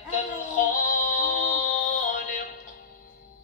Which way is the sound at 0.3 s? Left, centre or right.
Left.